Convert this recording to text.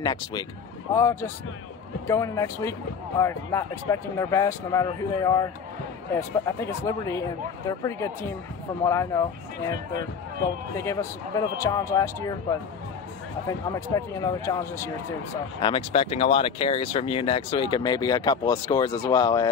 Next week? Just going next week, not expecting their best, no matter who they are. I think it's Liberty, and they're a pretty good team from what I know. And they gave us a bit of a challenge last year, but I think I'm expecting another challenge this year too. So I'm expecting a lot of carries from you next week and maybe a couple of scores as well.